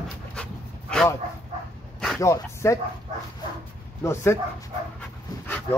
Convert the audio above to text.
George. George, sit. No, sit.